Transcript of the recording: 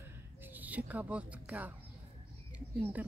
Ciekawostka.